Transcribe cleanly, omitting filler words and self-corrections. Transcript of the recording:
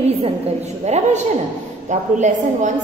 Revision કરીશું, બરાબર છે ને? તો આપણું લેસન 1.